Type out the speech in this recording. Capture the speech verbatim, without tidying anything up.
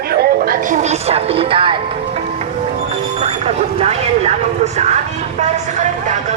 Loob at hindi sapilitan. Makipag-ugnayan lamang po sa amin para sa karagdagang.